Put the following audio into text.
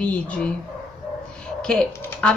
Luigi, che